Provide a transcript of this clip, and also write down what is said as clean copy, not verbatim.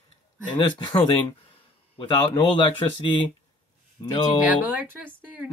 In this building without no electricity, no. Did you have electricity?